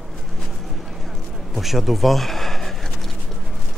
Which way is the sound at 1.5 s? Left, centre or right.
Centre.